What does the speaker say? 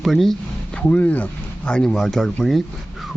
पनि फुल आणि म्हातारपणी.